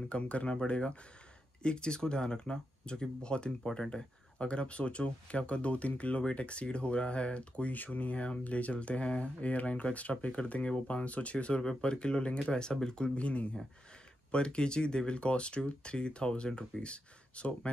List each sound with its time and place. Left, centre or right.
0.1 s speech: left
13.1 s speech: left